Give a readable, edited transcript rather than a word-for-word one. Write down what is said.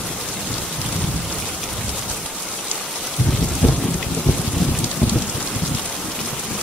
(no speech)